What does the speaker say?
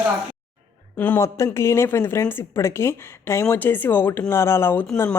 మొత్తం క్లీన్ అయిపోయింది ఫ్రెండ్స్. ఇప్పటికి టైం వచ్చేసి 1:30 అలా అవుతుందన్నమాట.